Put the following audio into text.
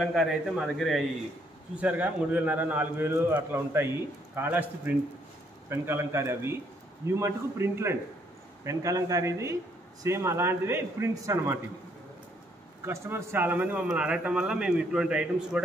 కలంకారీ అయితే మా దగ్గర అవి చూసారుగా 3,500 4,000 అట్లా ఉంటాయి. కాళహస్తి ప్రింట్ పెన్ కలంకారీ అవి. ఇవి మటుకు ప్రింట్లు అండి. పెన్ కలంకారీది సేమ్ అలాంటివే ప్రింట్స్ అనమాట. ఇవి కస్టమర్స్ చాలామంది మమ్మల్ని అడగటం వల్ల మేము ఇటువంటి ఐటమ్స్ కూడా.